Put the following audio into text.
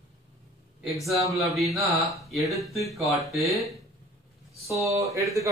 Example அப்படின்னா எடுத்துக்காட்டு. So எடுத்துக்காட்டு.